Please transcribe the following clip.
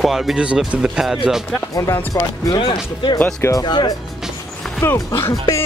Quad, we just lifted the pads up. One bounce quad. Let's go. Got it. Boom.